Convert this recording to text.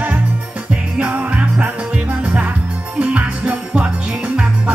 Tem hora pra levantar, mas não pode me.